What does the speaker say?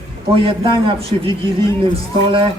Pojednania przy wigilijnym stole.